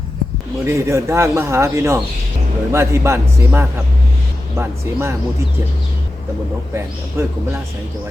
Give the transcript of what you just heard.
มื้อนี้เดินทางมาหาพี่น้องโดยมาที่บ้านเสมาครับ บ้านเสมาหมู่ที่ 7ตำบลหนองแปนอำเภอกมลาไสยจังหวัด